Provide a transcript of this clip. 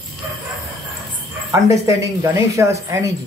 Understanding Ganesha's energy.